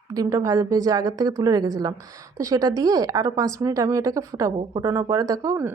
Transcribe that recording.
ডিমটা ভেজে আগের থেকে তুলে রেখেছিলাম, তো সেটা দিয়ে আরও 5 মিনিট আমি এটাকে ফুটাবো। ফোটানোর পরে দেখো।